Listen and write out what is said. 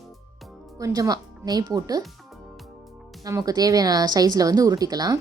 கொஞ்சமாக நெய் போட்டு நமக்கு தேவையான சைஸில் வந்து உருட்டிக்கலாம்.